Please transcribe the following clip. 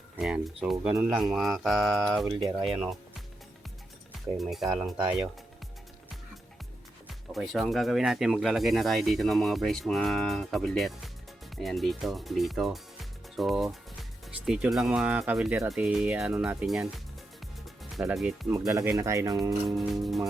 Ayan. So ganun lang mga ka-welder. Ayan oh. Okay, may kalang tayo. Okay, so ang gagawin natin, maglalagay na tayo dito ng mga brace mga ka-welder. Ayan, dito, dito. So stay tuned lang mga ka-welder at i-ano natin yan. Maglalagay na tayo ng mga